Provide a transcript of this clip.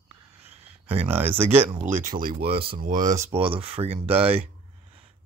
Who knows? They're getting literally worse and worse by the friggin' day.